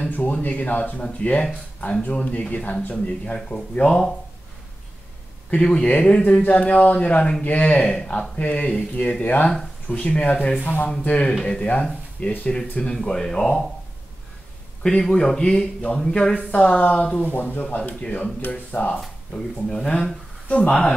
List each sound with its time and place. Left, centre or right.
0.1 s speech: left
5.5 s a man's voice: centre
6.2 s a man's voice: left; by 13.7 s centre
14.8 s a man's voice: centre
16.3 s speech: left
17.3 s speech: left
19.3 s a man's voice: centre
20.4 s speech: left